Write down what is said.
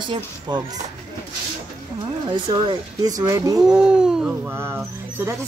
Your Pogs. Oh, so he's ready. Oh wow. So that is